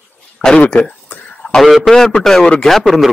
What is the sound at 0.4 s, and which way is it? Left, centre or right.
Speech, left.